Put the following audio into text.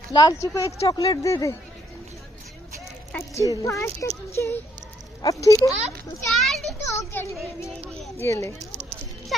लालची को एक चॉकलेट दे दे। अच्छी। अब ठीक है, ये ले।